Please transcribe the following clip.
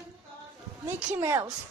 Mickey Mouse.